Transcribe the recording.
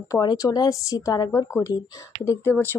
পরে চলে আসছি, তো আরেকবার করি। তো দেখতে পাচ্ছ।